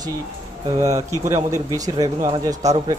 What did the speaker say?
কী করে আমাদের বেশি রেভিনিউ আনা যায় তার উপরে।